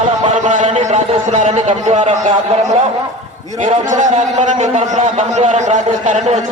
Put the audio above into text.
పాల్గొనాలని డ్రా చేస్తున్నారండి కమిటీ వారి యొక్క ఆధ్వర్యంలో. మీరు వచ్చినా రాకపోయినా మీ తరఫున కమిటీ వారు డ్రా చేస్తారండి.